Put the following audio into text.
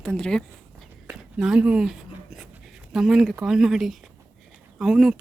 ಅಂತಂದರೆ ನಾನು ತಮ್ಮನಿಗೆ ಕಾಲ್ ಮಾಡಿ ಅವನು.